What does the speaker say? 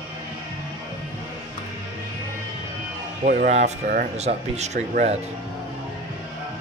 What you're after is that B Street Red.